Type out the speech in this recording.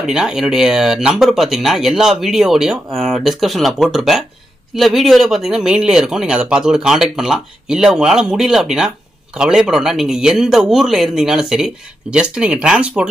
அப்படின்னா என்னுடைய நம்பர் பார்த்தீங்கன்னா எல்லா வீடியோடையும் டிஸ்கிரிப்ஷனில் போட்டிருப்பேன். இல்லை வீடியோவிலே பார்த்தீங்கன்னா மெயின்லேயே இருக்கும். நீங்கள் அதை பார்த்து கூட காண்டாக்ட் பண்ணலாம். இல்லை உங்களால் முடியல அப்படின்னா கவலைப்பட வேண்டாம். நீங்கள் எந்த ஊரில் இருந்தீங்கனாலும் சரி, ஜஸ்ட் நீங்கள் டிரான்ஸ்போர்ட்டில்.